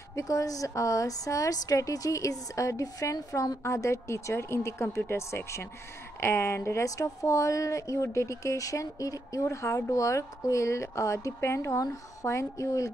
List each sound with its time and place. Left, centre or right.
0.1 s a woman's voice: left